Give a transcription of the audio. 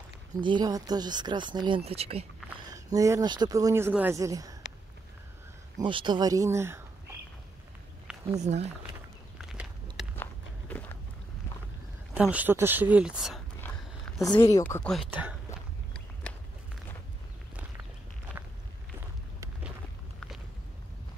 Дерево тоже с красной ленточкой. Наверное, чтоб его не сглазили. Может, аварийное. Не знаю. Там что-то шевелится. Зверье какое-то.